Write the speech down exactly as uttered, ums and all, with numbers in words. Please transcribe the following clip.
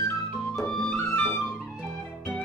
(no speech)